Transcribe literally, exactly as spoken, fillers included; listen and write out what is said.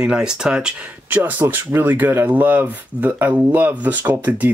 Nice touch. Just looks really good. I love the I love the sculpted detail.